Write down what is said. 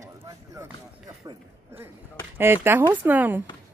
É, ele tá rosnando.